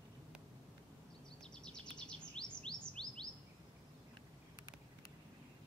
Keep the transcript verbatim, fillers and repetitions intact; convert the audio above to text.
(no speech)